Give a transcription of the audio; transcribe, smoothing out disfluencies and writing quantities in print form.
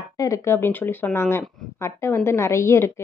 அட்டை இருக்குது அப்படின்னு சொல்லி சொன்னாங்க. அட்டை வந்து நிறைய இருக்குது.